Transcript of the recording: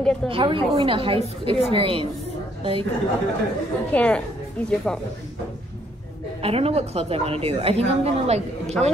How are you going to high school experience? Like, You can't use your phone. I don't know what clubs I want to do. I think I'm gonna like join.